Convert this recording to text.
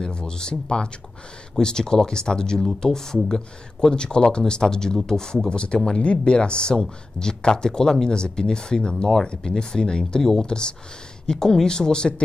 Nervoso simpático, com isso te coloca em estado de luta ou fuga. Quando te coloca no estado de luta ou fuga, você tem uma liberação de catecolaminas, epinefrina, norepinefrina, entre outras. E com isso você tem